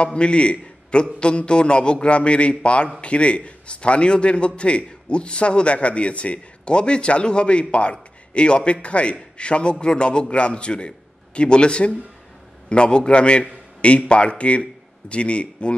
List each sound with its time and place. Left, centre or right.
0.0 s a man's voice: left